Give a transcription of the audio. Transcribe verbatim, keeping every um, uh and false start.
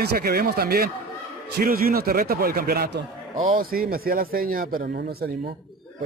Que vemos también, Shiro Junior te reta por el campeonato. Oh, sí, me hacía la seña, pero no nos animó.